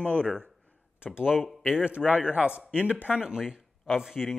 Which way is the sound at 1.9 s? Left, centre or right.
Right.